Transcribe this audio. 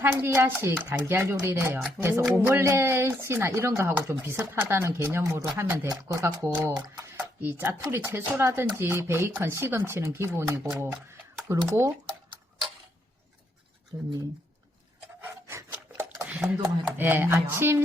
이탈리아식 달걀 요리래요. 그래서 오믈렛이나 이런 거하고 좀 비슷하다는 개념으로 하면 될 것 같고, 이 짜투리 채소라든지 베이컨, 시금치는 기본이고, 그리고 언니 그 정도만 해도 예, 되겠네요. 아침.